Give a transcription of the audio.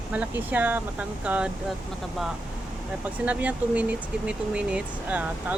Malaki siya, matangkad at mataba. Kaya pag sinabi niya 2 minutes, give me 2 minutes,